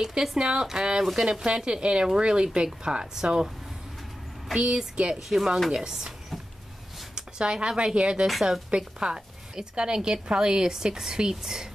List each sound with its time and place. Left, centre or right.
0.0 s a woman's voice: centre
4.6 s a woman's voice: centre
5.1 s speech: centre
5.9 s drawer open or close: centre
7.2 s a woman's voice: centre